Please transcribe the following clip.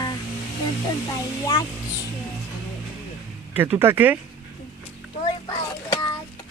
Yo soy payaso. ¿Que tú estás qué? Soy payaso.